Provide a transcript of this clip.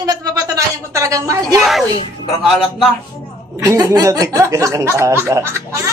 At mapatunayan ko talagang mahal niya ako eh. Sobrang alat na. Nadagdagan ng alat.